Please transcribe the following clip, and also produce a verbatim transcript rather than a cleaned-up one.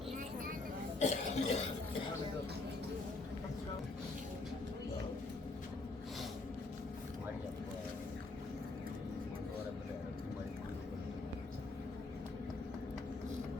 મારી.